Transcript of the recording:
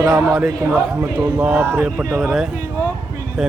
അസ്സലാമു അലൈക്കും വറഹ്മത്തുള്ളാഹി. പ്രിയപ്പെട്ടവരെ,